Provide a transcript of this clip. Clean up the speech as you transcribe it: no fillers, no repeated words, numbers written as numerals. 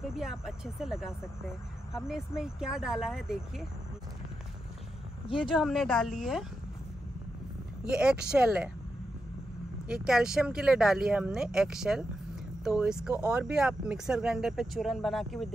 पे भी आप अच्छे से लगा सकते हैं। हमने इसमें क्या डाला है देखिए, ये जो हमने डाली है ये एग शेल है, ये कैल्शियम के लिए डाली है हमने एग शेल। तो इसको और भी आप मिक्सर ग्राइंडर पे चूरन बना के भी।